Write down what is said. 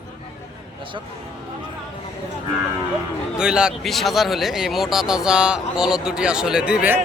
দর্শক, 2,20,000 হলে এই মোটা তাজা বলদ দুটি আসলে দিবে।